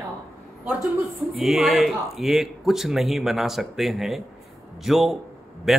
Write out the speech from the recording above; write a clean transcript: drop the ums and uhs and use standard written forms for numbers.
और जब मैं ये कुछ नहीं बना सकते हैं जो।